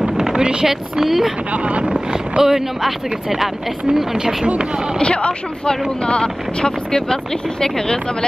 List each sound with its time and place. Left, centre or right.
0.2 s a sound: centre
0.7 s speech: centre
1.5 s speech: right
1.9 s speech: centre
4.9 s speech: left